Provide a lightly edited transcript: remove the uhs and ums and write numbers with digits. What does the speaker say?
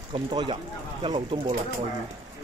咁多日一路都冇落過雨。